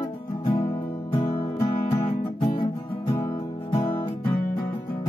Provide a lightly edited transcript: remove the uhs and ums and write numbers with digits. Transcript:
(no speech)